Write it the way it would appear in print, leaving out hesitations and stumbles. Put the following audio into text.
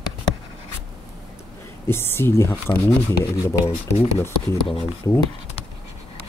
ال C ليها قانون، هي L power 2 plus K power 2.